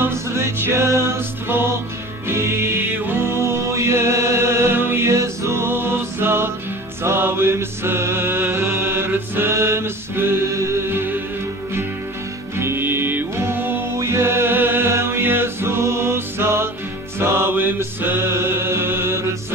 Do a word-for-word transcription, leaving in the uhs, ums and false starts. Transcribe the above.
Zwycięstwo, miłuję Jezusa całym sercem swym. Miłuję Jezusa całym sercem.